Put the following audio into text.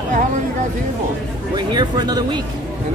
How long are you guys here for? We're here for another week.